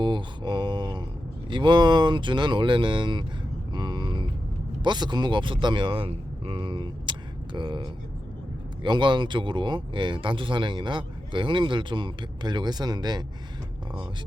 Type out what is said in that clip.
이번 주는 원래는 버스 근무가 없었다면 그 영광 쪽으로, 예, 난초산행이나 그 형님들 좀 뵈려고 했었는데.